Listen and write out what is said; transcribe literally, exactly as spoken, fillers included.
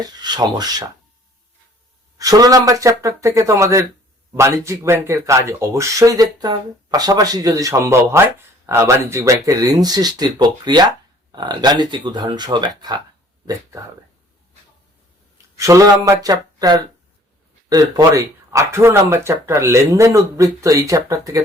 সমস্যা। ষোলো number chapter থেকে তোমাদের বাণিজ্যিক ব্যাংকের কাজ অবশ্যই দেখতে হবে। পাশাপাশি যদি সম্ভব হয় বাণিজ্যিক ব্যাংকের ঋণ সৃষ্টির প্রক্রিয়া গাণিতিক উদাহরণ সহ ব্যাখ্যা দেখতে হবে। ষোলো নাম্বার চ্যাপ্টার এর পরে আঠেরো নাম্বার চ্যাপ্টার লেনদেন উদ্বৃত্ত, এই চ্যাপ্টার থেকে।